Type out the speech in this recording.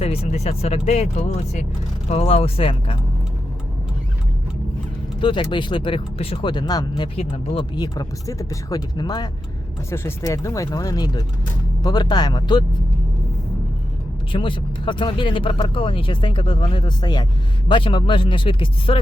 8049 по вулиці Павла Усенка. Тут, якби йшли пішоходи, нам необхідно було б їх пропустити, пішоходів немає. Ось щось стоять, думають, але вони не йдуть. Повертаємо. Тут чомусь автомобілі не припарковані, частенько тут вони тут стоять. Бачимо обмеження швидкості.